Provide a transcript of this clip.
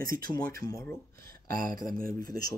See two more tomorrow because I'm gonna review the show.